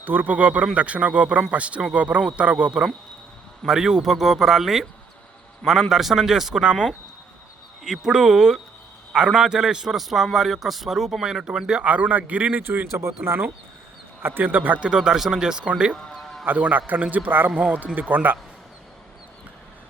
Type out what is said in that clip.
తూర్పు గోపురం, దక్షిణ గోపురం, పశ్చిమ గోపురం, ఉత్తర గోపురం మరియు ఉపగోపురాల్ని మనం దర్శనం చేసుకున్నాము. ఇప్పుడు అరుణాచలేశ్వర స్వామి వారి యొక్క స్వరూపమైనటువంటి అరుణగిరిని చూపించబోతున్నాను. అత్యంత భక్తితో దర్శనం చేసుకోండి. అదిగోండి, అక్కడి నుంచి ప్రారంభం అవుతుంది కొండ.